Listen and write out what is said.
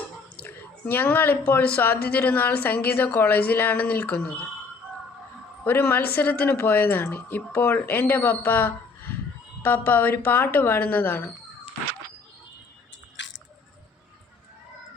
ഞങ്ങളിപ്പോൾ സ്വാതി തിരുനാൾ സംഗീത കോളേജിലാണ് നിൽക്കുന്നത്. ഒരു മത്സരത്തിന് പോയതാണ്. ഇപ്പോൾ എന്റെ പപ്പ ഒരു പാട്ട് പാടുന്നതാണ്.